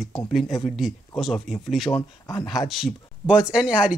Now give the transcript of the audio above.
Complain every day because of inflation and hardship. But anyhow the